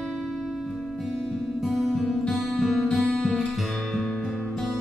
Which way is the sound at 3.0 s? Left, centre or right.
Centre.